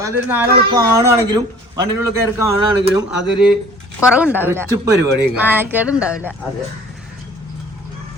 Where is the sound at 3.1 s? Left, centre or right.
Left.